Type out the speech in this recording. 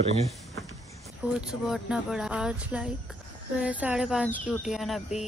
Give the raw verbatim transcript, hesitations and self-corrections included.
करेंगे। बहुत सुबह उठना पड़ा आज, लाइक मैं साढ़े पाँच की उठी है ना अभी।